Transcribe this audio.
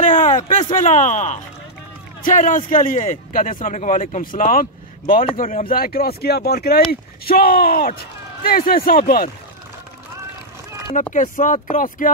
है बिस्मिल्लाह 6 रन के लिए। कहते हैं अस्सलाम वालेकुम सलाम। बॉल हमजा क्रॉस किया, बॉल कराई, shot, this is Sabar के साथ क्रॉस किया।